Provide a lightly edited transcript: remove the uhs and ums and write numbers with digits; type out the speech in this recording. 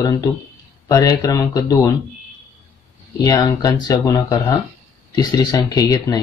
परंतु पर्याय क्रमांक 2 या अंकांचा गुणाकार हा तिसरी संख्या येत नाही.